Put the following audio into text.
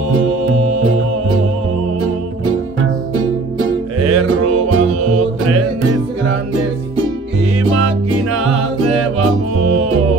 He robado trenes grandes y máquinas de vapor.